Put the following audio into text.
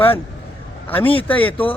पण आम्ही इथं येतो.